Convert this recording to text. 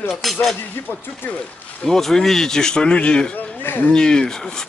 А ты сзади иди подтюкивай. Ну вот вы видите, что люди не в